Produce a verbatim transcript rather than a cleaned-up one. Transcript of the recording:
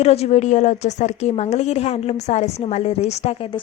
ఈ రోజు వీడియోలో వచ్చేసరికి మంగళగిరి హ్యాండ్లూమ్ సారీస్ని మళ్ళీ రీస్టాక్ అయితే.